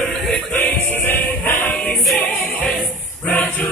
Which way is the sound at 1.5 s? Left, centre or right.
Left.